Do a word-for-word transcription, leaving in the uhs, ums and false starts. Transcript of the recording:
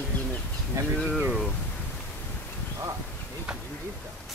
Unit two. Ah,